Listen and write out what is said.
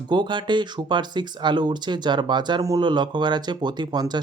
গোঘাটে super 6 আলু উঠছে, যার বাজার মূল্য লক্ষ্য করা যাচ্ছে প্রতি 50।